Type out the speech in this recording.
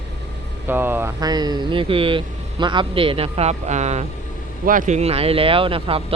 ก็ให้นี่คือมาอัปเดตนะครับ ว่าถึงไหนแล้วนะครับ